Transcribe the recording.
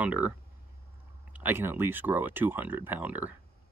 I can at least grow a 200 pounder.